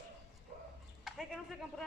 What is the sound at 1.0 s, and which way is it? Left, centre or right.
Speech, centre.